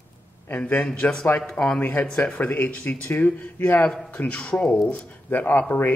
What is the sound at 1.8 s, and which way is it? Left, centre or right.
Speech, left.